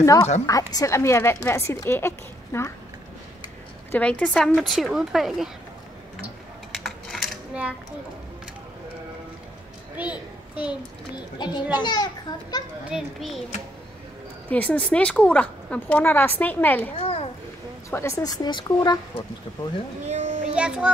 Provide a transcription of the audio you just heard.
Nå, ej, selvom jeg har valgt hver sit æg. Nå. Det var ikke det samme motiv ude på ægget. Mærkeligt. Bil, det er en bil. Er det en helikopter? Det er en bil. Det er sådan en snescooter, man bruger, når der er sne, Malle. Jeg tror, det er sådan en snescooter. Hvor den skal på her. Jeg tror.